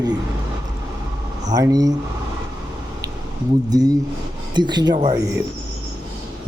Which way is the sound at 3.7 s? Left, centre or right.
Centre.